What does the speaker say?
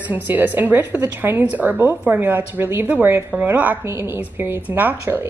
Can see this. Enriched with a Chinese herbal formula to relieve the worry of hormonal acne and ease periods naturally.